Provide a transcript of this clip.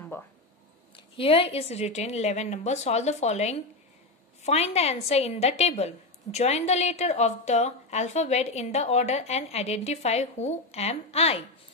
Here is written 11 number. Solve the following. Find the answer in the table. Join the letter of the alphabet in the order and identify who am I.